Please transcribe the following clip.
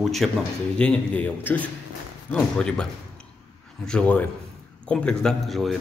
Учебного заведения, где я учусь. Ну, вроде бы жилой комплекс, да, жилые.